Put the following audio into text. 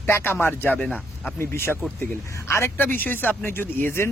টাকা মার যাবে না আপনি ভিসা করতে গেলে। আরেকটা বিষয় হচ্ছে, আপনি যদি এজেন্ট